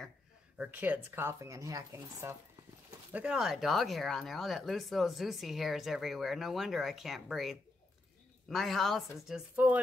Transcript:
Or kids coughing and hacking. So look at all that dog hair on there. All that loose little Zeusy hairs everywhere. No wonder I can't breathe. My house is just full of